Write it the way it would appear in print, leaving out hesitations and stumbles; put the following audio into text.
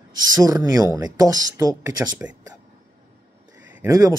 sornione tosto che ci aspetta. E noi dobbiamo